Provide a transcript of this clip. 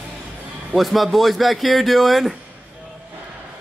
What's my boys back here doing?